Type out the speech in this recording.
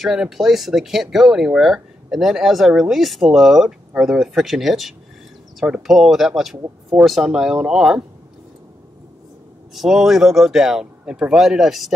Strand in place so they can't go anywhere. And then as I release the load, or the friction hitch, it's hard to pull with that much force on my own arm, slowly they'll go down. And provided I've